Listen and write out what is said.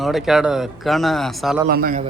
ನೋಡಕ್ಕೆ ಎರಡು ಕಣ್ಣ ಸಾಲಲ್ಲ ಅಂದಂಗೆ ಅದ.